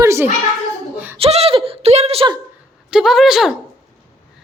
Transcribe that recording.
করেছে। সর সর, সর, তুই আর সর, তুই বাবুরে সর।